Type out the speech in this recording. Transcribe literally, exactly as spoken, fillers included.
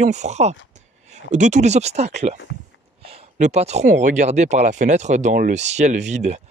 Triomphera de tous les obstacles. Le patron regardait par la fenêtre dans le ciel vide.